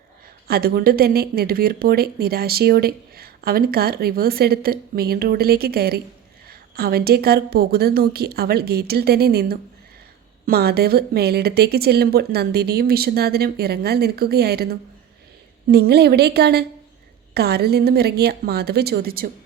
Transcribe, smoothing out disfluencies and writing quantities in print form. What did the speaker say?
അതുകൊണ്ട് തന്നെ നെടുവീർപ്പോടെ നിരാശയോടെ അവൻ കാർ റിവേഴ്സ് എടുത്ത് മെയിൻ റോഡിലേക്ക് കയറി. അവന്റെ കാർ പോകുന്നത് നോക്കി അവൾ ഗേറ്റിൽ തന്നെ നിന്നു. മാധവ് മേലിടത്തേക്ക് ചെല്ലുമ്പോൾ നന്ദിനിയും വിശ്വനാഥനും ഇറങ്ങാൻ നിൽക്കുകയായിരുന്നു. നിങ്ങൾ എവിടേക്കാണ്? കാറിൽ നിന്നും ഇറങ്ങിയ മാധവ് ചോദിച്ചു.